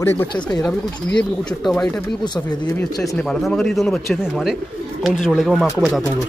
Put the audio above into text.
और एक बच्चा इसका ये रहा, बिल्कुल ये बिल्कुल चिट्टा वाइट है, बिल्कुल सफ़ेद है, ये भी अच्छा इसने पाला था। मगर ये दोनों बच्चे थे हमारे कौन से जोड़े के, वो मैं आपको बताता हूँ दोस्तों।